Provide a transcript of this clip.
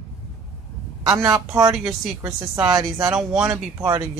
I'm not part of your secret societies. I don't want to be part of your